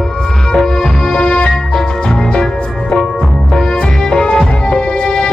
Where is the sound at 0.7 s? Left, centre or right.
Left.